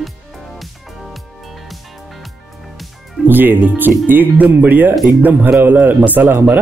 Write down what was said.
ये देखिए एकदम बढ़िया, एकदम हरा वाला मसाला हमारा।